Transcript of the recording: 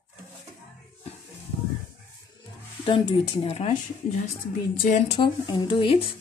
Don't do it in a rush, just be gentle and do it.